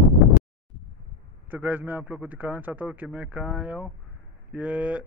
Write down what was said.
तो गाइस मैं आप लोग को दिखाना चाहता हूँ कि मैं कहाँ आया हूँ। ये।